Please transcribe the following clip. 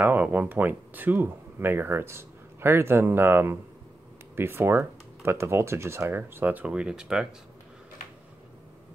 Now at 1.2 megahertz, higher than before, but the voltage is higher, so that's what we'd expect.